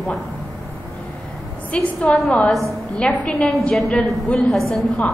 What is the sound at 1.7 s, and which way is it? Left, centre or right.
A woman's voice, centre.